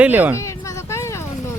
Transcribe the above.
લઈ લેવાનું. મિનિટમાં તો કઈ ન.